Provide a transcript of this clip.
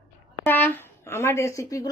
আমার রেসিপিগুলো।